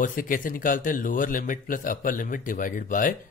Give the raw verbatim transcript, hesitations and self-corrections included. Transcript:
और इसे कैसे निकालते हैं? Lower limit plus upper limit divided by।